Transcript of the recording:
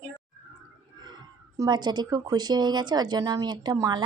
বাচ্চাটি খুব খুশি হয়ে গেছে, ওর জন্য আমি একটা মালা।